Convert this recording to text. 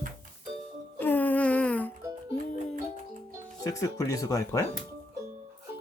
쓱쓱 분리수거 할 거야?